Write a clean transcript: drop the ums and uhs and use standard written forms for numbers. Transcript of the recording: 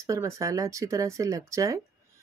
पर मसाला अच्छी तरह से लग जाए।